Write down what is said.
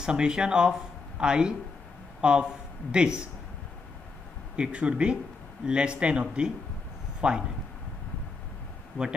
Summation of I of this, it should be less than of the finite.